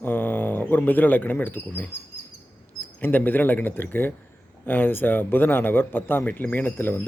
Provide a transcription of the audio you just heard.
ஒரு மிதுன லக்னம் எடுத்துக்கோமே. இந்த மிதுன லக்னத்திற்கு புதனானவர் 10ஆம் வீட்டில் மீனத்தில் வந்து.